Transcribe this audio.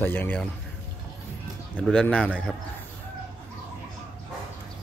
ส่อย่างเดียวนะ ดูด้านหน้าหน่อยครับ